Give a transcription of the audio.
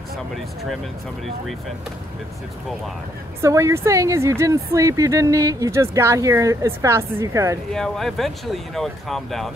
Somebody's trimming, somebody's reefing. It's full on. So what you're saying is you didn't sleep, you didn't eat, you just got here as fast as you could. Yeah, well, eventually, you know, it calmed down.